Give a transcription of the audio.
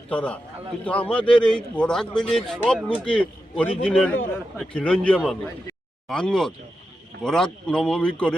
তারা, কিন্তু আমাদের এই বরাক ভ্যালির সব লোকই অরিজিনাল খিলঞ্জিয়া মানুষ। বাঙ্গর বরাক নবমী করে।